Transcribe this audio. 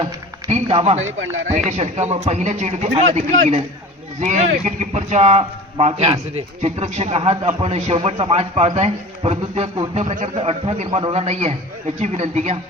3 धावा पहिल्या षटका पहिल्या चेंडूती आल्या देखील गेल्या. जे विकेट किपरच्या मागे क्षेत्ररक्षक आहात, आपण शेवटचा मॅच पाहताय, परंतु त्या कोणत्या प्रकारचा अडथळा निर्माण होणार नाहीये याची विनंती घ्या.